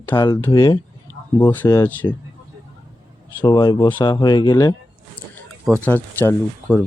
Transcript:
থাল ধুয়ে বসে আছে। সবাই বসা হয়ে গেলে প্রসাদ চালু করবে।